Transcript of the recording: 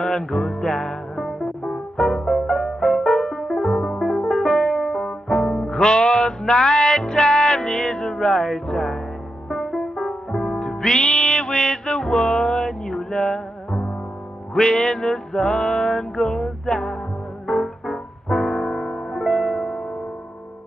Goes down. 'Cause nighttime is the right time to be with the one you love when the sun goes down.